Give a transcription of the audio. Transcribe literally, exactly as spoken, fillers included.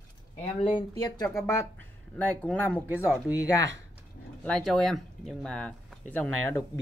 Em lên tiếp cho các bác. Đây cũng là một cái giỏ đùi gà Lai Châu em, nhưng mà cái dòng này nó độc biệt.